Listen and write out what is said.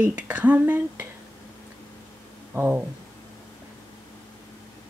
Comment. Oh.